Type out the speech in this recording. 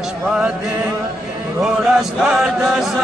شپه دی ورور اصغر د.